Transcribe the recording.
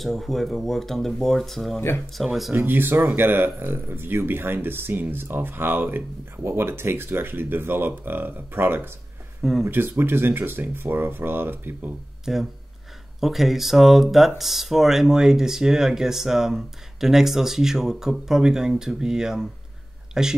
Or whoever worked on the board. So yeah, it's always you sort of get a view behind the scenes of what it takes to actually develop a product, which is interesting for a lot of people. Yeah. Okay, so that's for MOA this year. I guess the next OC show we're probably going to be actually.